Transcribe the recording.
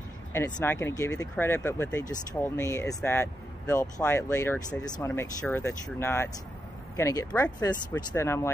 And it's not going to give you the credit, but what they just told me is that they'll apply it later because they just want to make sure that you're not going to get breakfast, which then I'm like,